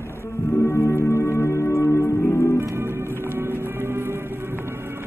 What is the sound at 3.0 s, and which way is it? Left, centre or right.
Music, left.